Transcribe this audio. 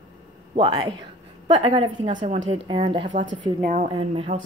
Why? But I got everything else I wanted, and I have lots of food now, and my house